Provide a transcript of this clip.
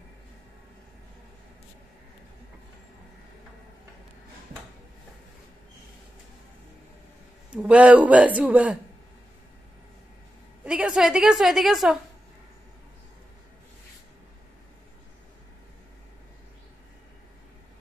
উবা উবা Juba, এদিকে এসো, এদিকে এসো, এদিকে এসো।